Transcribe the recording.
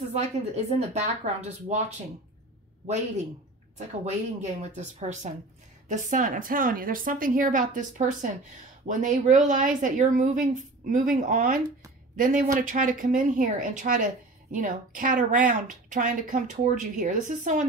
Is in the background, just watching, waiting. It's like a waiting game with this person. The Sun, I'm telling you, there's something here about this person. When they realize that you're moving on, then they want to try to come in here and try to, you know, cat around, trying to come towards you here. This is someone